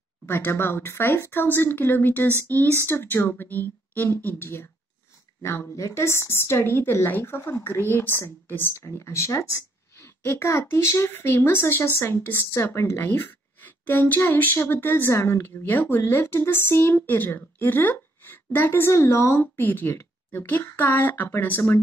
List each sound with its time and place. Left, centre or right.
0.3 s speech: left
9.9 s a sound: left
10.4 s speech: left
18.9 s speech: left
19.4 s speech: left